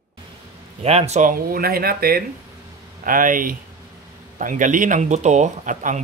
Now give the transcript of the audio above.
Yan, so ang uunahin natin ay tanggalin ang buto at ang